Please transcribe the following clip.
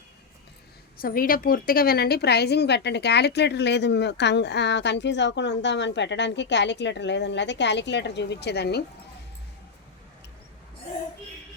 So video పూర్తిగా వినండి. Pricing పెట్టండి. క్యాలిక్యులేటర్ లేదు, కన్ఫ్యూజ్ అవ్వకుండా ఉందామని పెట్టడానికి క్యాలిక్యులేటర్ లేదండి, లేకపోతే క్యాలిక్యులేటర్ చూపించేదాన్ని.